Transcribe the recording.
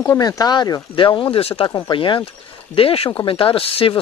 Um comentário de onde você está acompanhando. Deixa um comentário se